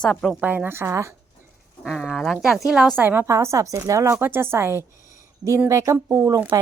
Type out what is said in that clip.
สับลงไปนะคะ หลังจากที่เราใส่มะพร้าวสับเสร็จแล้วเราก็จะใส่ ดินใบก้ามปูลงไป